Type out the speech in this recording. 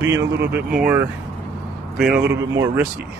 Being a little bit more risky.